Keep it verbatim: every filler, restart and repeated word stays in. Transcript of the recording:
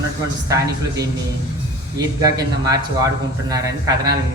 ఉన్నటువంటి స్థానికులు దీన్ని ఈద్గా కింద మార్చి వాడుకుంటున్నారని కథనాలు.